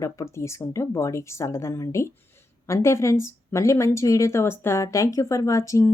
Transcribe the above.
అప్పుడప్పుడు తీసుకుంటే బాడీకి చల్లదనం అండి. అంతే ఫ్రెండ్స్, మళ్ళీ మంచి వీడియోతో వస్తా. Thank you for watching.